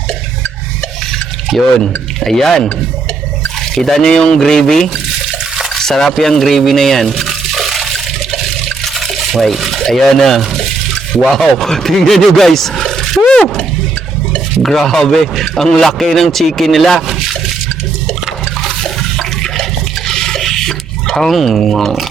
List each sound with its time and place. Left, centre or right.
1.5 s speech: centre
3.8 s speech: centre
5.2 s water: centre
5.7 s a sound: centre
9.8 s speech: centre
13.2 s roar: centre
14.6 s speech: centre
20.1 s a sound: centre